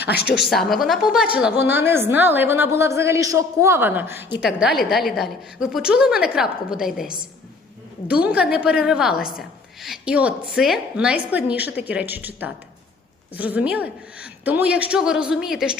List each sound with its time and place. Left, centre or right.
0.1 s a woman's voice: left
0.3 s a woman's voice: centre
8.0 s a woman's voice: centre